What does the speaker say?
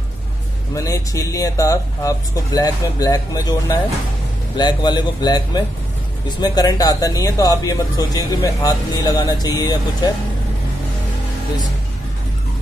मैंने ये छील लिए तार, आप इसको ब्लैक में ब्लैक में जोड़ना है, ब्लैक वाले को ब्लैक में। इसमें करंट आता नहीं है, तो आप ये मत सोचिए कि मैं हाथ नहीं लगाना चाहिए या कुछ है। तो।